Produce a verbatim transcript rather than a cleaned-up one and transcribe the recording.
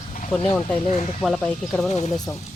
కొన్నే ఉంటాయిలే, ఎందుకు మళ్ళీ పైకి ఎక్కడమని వదిలేసాం.